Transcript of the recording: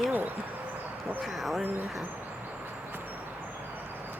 ว ขาวๆนั่นนะคะ